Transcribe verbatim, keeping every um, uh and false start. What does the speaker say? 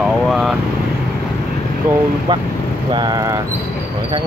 Lộ Cô Bắc và Nguyễn Khắc.